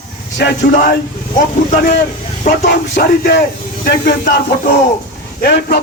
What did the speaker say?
সে জুলাই অভ্যুত্থানের প্রথম সারিতে দেখবেন তার ফটো। এই।